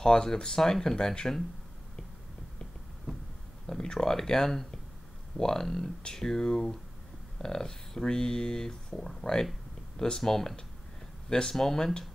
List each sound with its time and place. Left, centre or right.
0.0 s speech: centre
3.1 s a sound: centre
3.6 s speech: centre